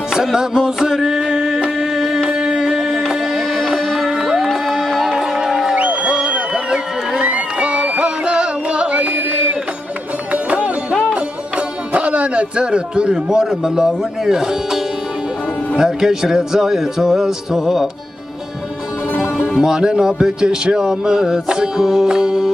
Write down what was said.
Çimê Muzirî. Xalxane wayîrî. Alene ter turî mor milawinî. Her keş rê cayê to esto. Manena bêkeşîya mi çik o.